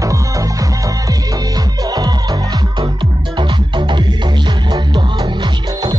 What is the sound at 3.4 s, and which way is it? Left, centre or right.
Music, right.